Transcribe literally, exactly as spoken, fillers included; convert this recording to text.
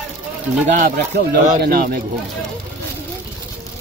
निगाह रखो, लौट के ना हमें घूम।